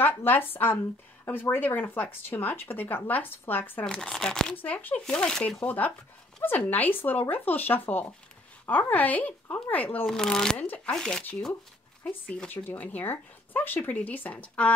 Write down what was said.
Got less, I was worried they were going to flex too much, but they've got less flex than I was expecting, so they actually feel like they'd hold up. That was a nice little riffle shuffle. All right, little Normond, I get you. I see what you're doing here. It's actually pretty decent.